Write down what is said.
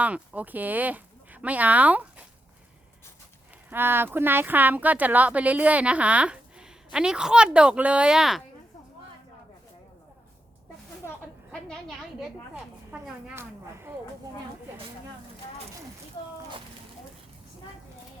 โอเค ไม่เอา คุณนายคามก็จะเลาะไปเรื่อยๆนะคะ อันนี้โคตรดกเลยอะ มันบอกคันยาวๆอีกเด้อที่แซ่บ พันยาวๆมันบ่ โอ้ลูกยาวๆเสียงยาว 이거 지난주에.